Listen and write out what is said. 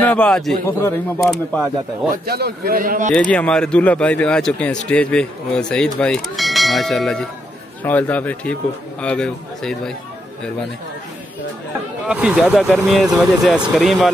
रहीमाबाद जी, रहीमाबाद में पाया जाता है। ये जी हमारे दूल्हा भाई भी आ चुके हैं स्टेज पे और सईद भाई माशाअल्लाह जी। सुनाओ अल्ताफ भाई ठीक हो? आ गए हो सईद भाई, मेहरबानी। काफ़ी ज़्यादा गर्मी है, इस वजह से आइसक्रीम वाले।